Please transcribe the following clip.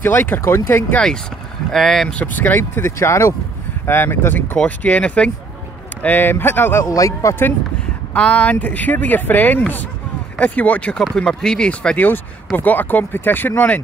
If you like our content, guys, subscribe to the channel. It doesn't cost you anything. Hit that little like button and share with your friends. If you watch a couple of my previous videos, we've got a competition running.